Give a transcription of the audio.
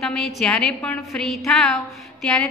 તમે જ્યારે પણ ફ્રી થાવ ત્યારે.